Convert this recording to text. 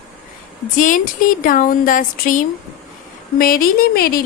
Gently down the stream, merrily, merrily.